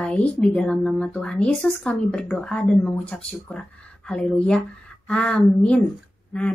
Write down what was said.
Baik, di dalam nama Tuhan Yesus kami berdoa dan mengucap syukur. Haleluya. Amin. Nah,